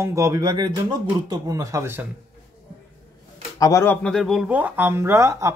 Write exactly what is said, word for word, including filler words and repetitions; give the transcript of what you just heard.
গ বিভাগের জন্য গুরুত্বপূর্ণ সাজেশন। আবারও আপনাদের বলবো, আমরা।